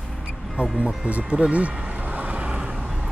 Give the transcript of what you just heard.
Alguma coisa por ali.